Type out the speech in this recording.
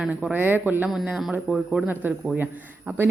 കുറേ കൊല്ലം മുന്നേ നമ്മൾ കോഴിക്കോട് നിർത്തൊരു കോഴിയാണ്. അപ്പോൾ.